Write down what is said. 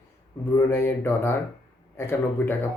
ব্রুনাইয়ের dollar 91 টাকা।